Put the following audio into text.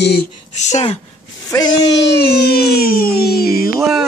二、三，飛！哇！